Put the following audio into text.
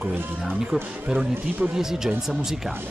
E dinamico per ogni tipo di esigenza musicale.